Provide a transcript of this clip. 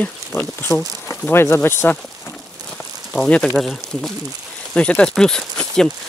Пошел, бывает за 2 часа. Вполне так даже. То есть это плюс к тем.